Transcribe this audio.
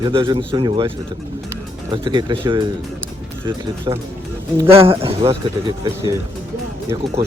Я даже не сомневаюсь в этом. У вас такой красивый цвет лица. Да. И глазка такие красивые. Як у.